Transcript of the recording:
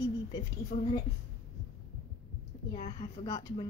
TV50 for a minute. Yeah, I forgot to bring.